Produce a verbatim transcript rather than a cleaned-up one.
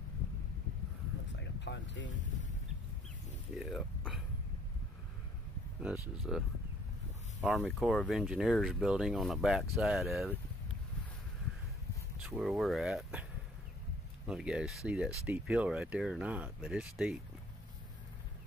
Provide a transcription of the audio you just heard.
Looks like a pontoon. Yeah. This is the Army Corps of Engineers building on the back side of it. That's where we're at. I don't know if you guys see that steep hill right there or not, but it's steep.